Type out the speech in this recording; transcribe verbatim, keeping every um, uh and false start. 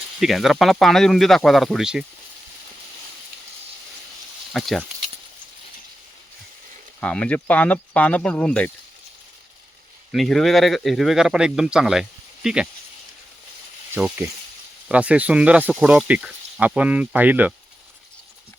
ठीक आहे. जरा मला पानाची रुंदी दाखवा जरा थोडीशी. अच्छा, हां, म्हणजे पानं पानं पण रुंद आहेत आणि हिरवेगार हिरवेगार पण एकदम चांगला आहे. ठीक आहे. अच्छा, ओके. तर असं हे सुंदर असं खोडवा पीक आपण पाहिलं.